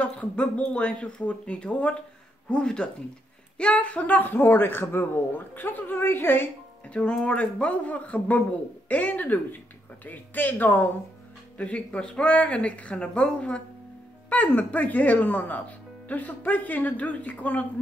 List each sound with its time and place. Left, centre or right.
0.0 s speech: left
6.9 s speech: centre